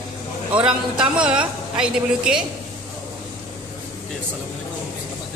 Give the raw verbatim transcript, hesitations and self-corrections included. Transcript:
Orang utama I W K. Okay, Assalamualaikum. Selamat.